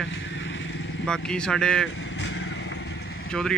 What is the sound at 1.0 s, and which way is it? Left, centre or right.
Speech, centre.